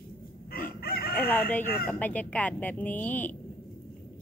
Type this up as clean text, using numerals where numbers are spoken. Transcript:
ให้เราได้อยู่กับบรรยากาศแบบนี้